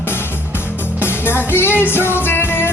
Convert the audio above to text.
Now he's holding.